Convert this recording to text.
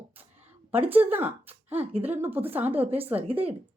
படித்தது தான். இதில் இன்னும் புதுசாக ஆண்டவர் பேசுவார், இதே எடு.